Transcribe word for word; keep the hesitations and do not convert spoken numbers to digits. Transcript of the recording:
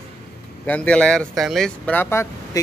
Ganti leher stainless berapa?